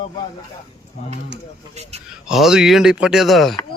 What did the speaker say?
ಆದ್ರೂ ಏನ್ ಪಾಟಿ ಅದ.